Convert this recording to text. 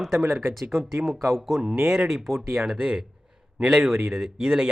தமிழர் கட்சிக்கும் திமுகவுக்கும் நேரடி போட்டியானது நிலவி வருகிறது. இதில்.